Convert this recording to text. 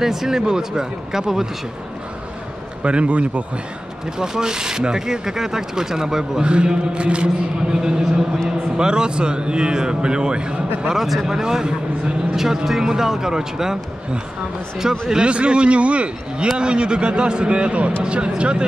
Парень сильный был у тебя? Капу вытащи. Парень был неплохой. Неплохой? Да. Какая тактика у тебя на бой была? Бороться и болевой. Бороться и болевой? Чё ты ему дал, короче, да? Чё, Если бы не вы, я бы не догадался до этого. Чё ты